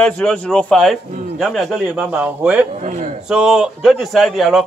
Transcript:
005 nyamia ge le ma ma hoe. So ge decide ya lɔ.